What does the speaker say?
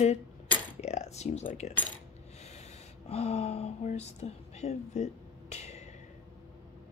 Yeah, it seems like it. Oh, where's the pivot?